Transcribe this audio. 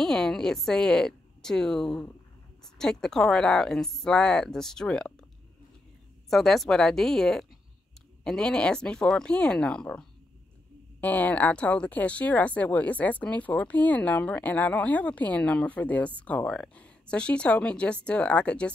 And it said to take the card out and slide the strip. So that's what I did. And then it asked me for a PIN number. And I told the cashier, I said, well, it's asking me for a PIN number, and I don't have a PIN number for this card. So she told me I could just